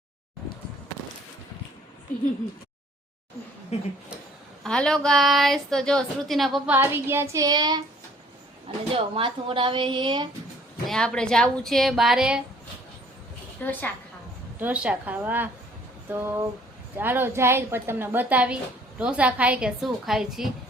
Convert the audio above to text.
હાલો guys, તો જો શ્રુતિના પપ્પા આવી ગયા છે અને જો માથું ઓરાવે છે ને આપણે જાવું છે બારે. ઢોસા ખાવા. ઢોસા ખાવા. તો ચાલો જાય, પછી તમને બતાવી ઢોસા ખાય કે શું ખાય છે.